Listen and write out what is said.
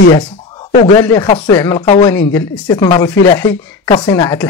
السياسة، وقال لي خاصو يعمل قوانين ديال الاستثمار الفلاحي كصناعة.